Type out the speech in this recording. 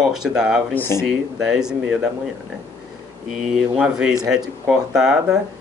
Corte da árvore em si, 10:30 da manhã, né? E uma vez cortada,